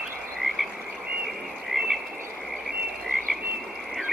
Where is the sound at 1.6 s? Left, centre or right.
Centre.